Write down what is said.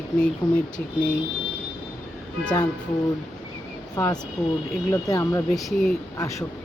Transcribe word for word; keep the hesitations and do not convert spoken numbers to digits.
নেই, ঘুমের ঠিক নেই, junk food, fast food এগুলোতে আমরা বেশি আসক্ত।